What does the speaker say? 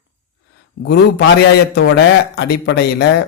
குரு பாரியாயத்தோட அடிப்படையில்.